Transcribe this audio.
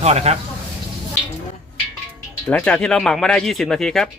ทอดนะครับ หลังจากที่เราหมักมาได้ 20 นาทีครับ